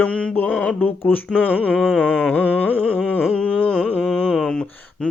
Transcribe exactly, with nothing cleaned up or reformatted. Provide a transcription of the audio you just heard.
Krishna.